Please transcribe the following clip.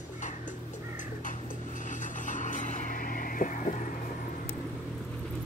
(no speech)